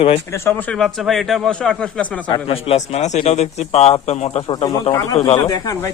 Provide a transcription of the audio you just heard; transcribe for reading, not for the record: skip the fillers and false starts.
ভাই। এটা সর্বশেষ বাচ্চা ভাই, এটার বয়স 8 মাস প্লাস মাইনাস হবে। 8 মাস প্লাস মাইনাস। এটাও দেখছি পা হাত পা মোটা সোটা মোটামুটি খুব ভালো। দেখান ভাই।